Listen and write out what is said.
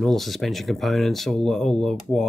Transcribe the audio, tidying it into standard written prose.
All the suspension components, all the